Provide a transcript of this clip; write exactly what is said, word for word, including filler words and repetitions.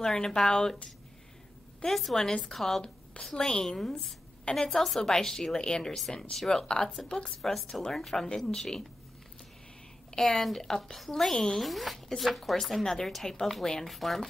Learn about. This one is called Plains, and it's also by Sheila Anderson. She wrote lots of books for us to learn from, didn't she? And a plain is, of course, another type of landform.